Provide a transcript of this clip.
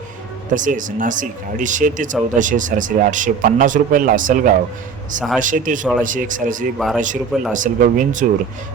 तसेच नाशिक 250 ते 1400, सरासरी 850 रुपये. लासलगाव 600 ते 1601, सरासरी 1200 रुपये. लासलगाव विंचूर.